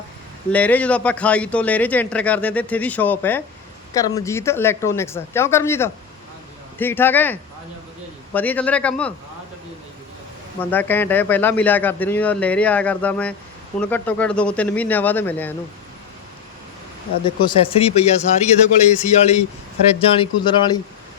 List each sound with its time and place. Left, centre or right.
0.5 s a man's voice: centre
10.6 s a man's voice: centre
17.4 s speech: centre